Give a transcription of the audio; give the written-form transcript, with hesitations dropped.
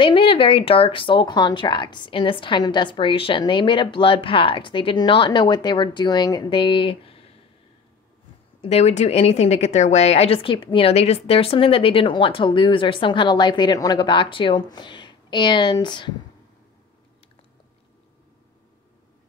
They made a very dark soul contract in this time of desperation. They made a blood pact. They did not know what they were doing. They would do anything to get their way. I just keep, you know, there's something that they didn't want to lose or some kind of life they didn't want to go back to. And